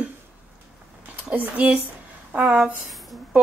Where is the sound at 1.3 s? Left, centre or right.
Right.